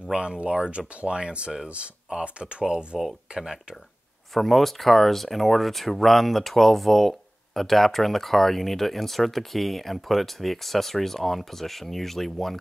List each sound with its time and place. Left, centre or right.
0.1 s speech: centre
4.3 s speech: centre